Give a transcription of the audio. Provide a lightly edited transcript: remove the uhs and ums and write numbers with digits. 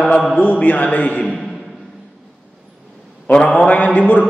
Maghdubi alaihim, orang-orang yang dimurkai.